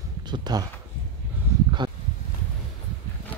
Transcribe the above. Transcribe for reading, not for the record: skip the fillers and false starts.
좋다.